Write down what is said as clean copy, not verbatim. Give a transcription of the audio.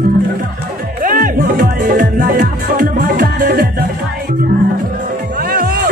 हो गइल नयापन भतार दे द।